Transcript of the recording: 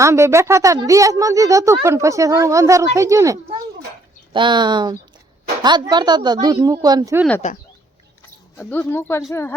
આંબે બેઠા હતા ને દિયાસ મંદિર હતું, પણ પછી થોડુંક અંધારું થઈ ગયું ને ત્યાં હાથ પાડતા હતા, દૂધ મૂકવાનું થયું ને ત્યાં દૂધ મૂકવાનું થયું.